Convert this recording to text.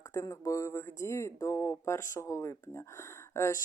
Активних бойових дій до 1 липня.